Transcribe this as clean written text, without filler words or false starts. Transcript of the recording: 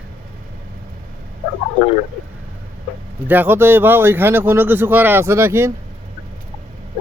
দেখো তো এবার ওইখানে কোনো কিছু করা আছে নাকি?